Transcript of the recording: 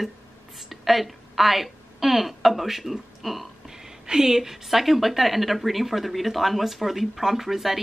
Emotions. The second book that I ended up reading for the readathon was for the prompt Rossetti.